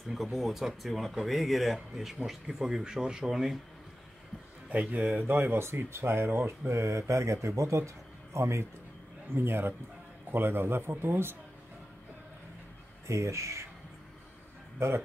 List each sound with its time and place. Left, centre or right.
0.1 s speech: centre
2.4 s speech: centre
4.6 s speech: right
5.2 s speech: right
6.7 s speech: right
9.3 s speech: right
13.0 s speech: right